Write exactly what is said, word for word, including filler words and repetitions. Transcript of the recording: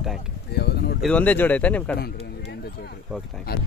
Thank you. ಇದು ಒಂದೇ ಜೋಡಿ ಐತಾ ನಿಮ್ಮ ಕಡೆ? ಹ್ಞೂ ರೀ, ಇದೊಂದೇ ಜೋಡಿ. Okay, thank you.